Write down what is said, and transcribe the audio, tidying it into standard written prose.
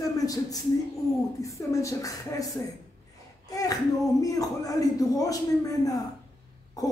סמל של צניעות, היא סמל של חסד. איך נעמי יכולה לדרוש ממנה?